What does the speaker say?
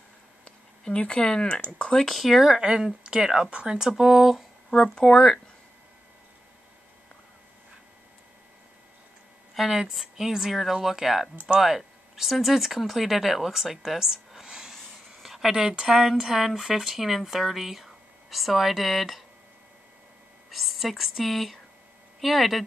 And you can click here and get a printable report, and it's easier to look at, but since it's completed, it looks like this. I did 10, 10, 15, and 30. So I did 60. Yeah, I did.